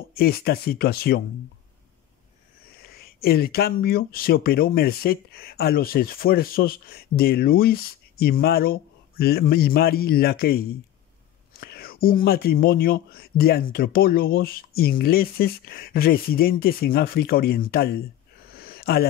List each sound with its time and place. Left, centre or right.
0.1 s speech: left
2.7 s speech: left
18.5 s a sound: left